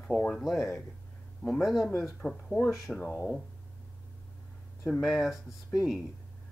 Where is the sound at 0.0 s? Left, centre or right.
Left.